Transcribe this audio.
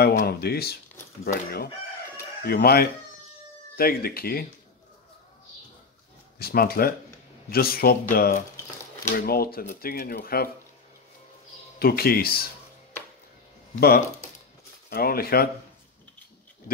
One of these, brand new, you might take the key, dismantle it, just swap the remote and the thing, and you have two keys. But I only had